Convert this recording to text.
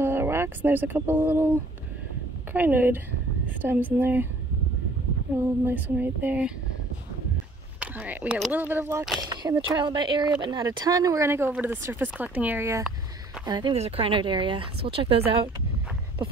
Rocks, and there's a couple little crinoid stems in there. A little nice one right there. All right, we got a little bit of luck in the trilobite area, but not a ton. We're gonna go over to the surface collecting area, and I think there's a crinoid area, so we'll check those out.